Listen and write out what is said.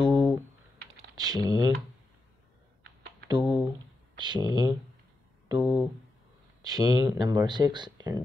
Tu, qi, tu, qi, tu, qi, number 6 and.